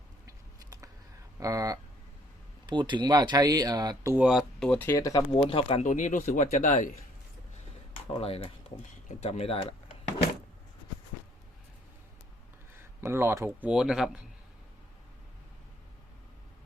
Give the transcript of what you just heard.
พูดถึงว่าใช้ตัว test นะครับโวลต์เท่ากันตัวนี้รู้สึกว่าจะได้ เท่าไหร่นะผมจำไม่ได้ละ มันหลอด6โวลต์นะครับ